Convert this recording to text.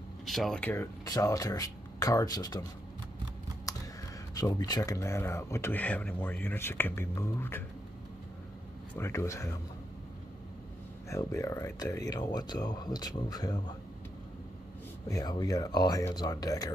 Solitaire card system. So we'll be checking that out. What do we have? Any more units that can be moved? What do I do with him? He'll be all right there. You know what, though? Let's move him. Yeah, we got all hands on deck.